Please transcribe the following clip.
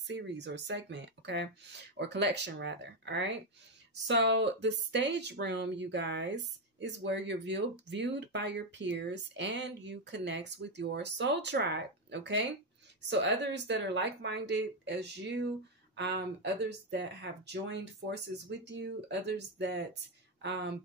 Series or segment, okay? Or collection rather, all right? So the stage realm, you guys, is where you're viewed by your peers and you connect with your soul tribe, okay? So others that are like-minded as you, others that have joined forces with you, others that